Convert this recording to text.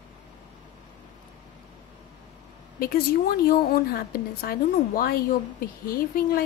Because you want your own happiness. I don't know why you're behaving like